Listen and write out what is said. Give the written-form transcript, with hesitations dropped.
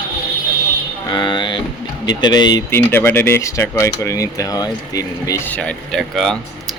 ভিতরে এই তিনটা ব্যাটারি এক্সট্রা ক্রয় করে নিতে হয়, 3 20 60 টাকা।